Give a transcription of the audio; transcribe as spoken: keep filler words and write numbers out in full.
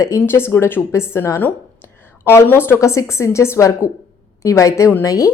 Inches కూడా చూపిస్తున్నాను. Almost ఒక సిక్స్ ఇంచెస్ వరకు ఇవైతే ఉన్నాయి.